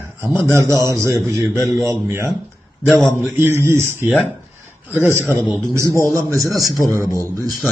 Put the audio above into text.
Ama nerede arıza yapacağı belli olmayan, devamlı ilgi isteyen klasik araba oldu. Bizim oğlan mesela spor araba oldu. Üstü.